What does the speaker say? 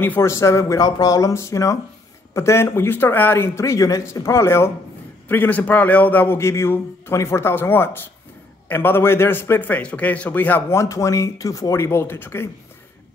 24/7 without problems, you know. But then when you start adding 3 units in parallel, 3 units in parallel, that will give you 24,000 watts. And by the way, they're split phase, okay? So we have 120, 240 voltage, okay?